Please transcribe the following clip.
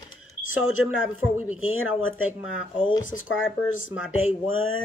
So Gemini, before we begin, I want to thank my old subscribers, my day ones.